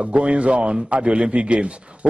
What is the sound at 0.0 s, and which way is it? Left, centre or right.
A man's voice, right.